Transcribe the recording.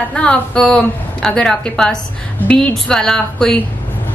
ना आप अगर आपके पास बीड्स वाला कोई